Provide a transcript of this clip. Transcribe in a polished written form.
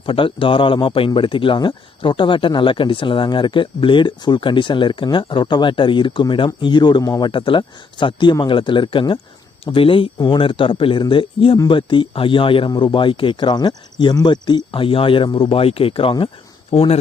பட்டால் தாராளமாக பயன்படுத்திக்கலாங்க. ரொட்டவேட்டர் நல்ல கண்டிஷனில் தாங்க இருக்குது. பிளேடு ஃபுல் கண்டிஷனில் இருக்குங்க. ரொட்டவேட்டர் இருக்கும் இடம் ஈரோடு மாவட்டத்தில் சத்தியமங்கலத்தில் இருக்குங்க. விலை ஓனர் தரப்பிலிருந்து 85,000 ரூபாய் கேட்குறாங்க. 85,000 ரூபாய் கேட்குறாங்க. ஓனர்.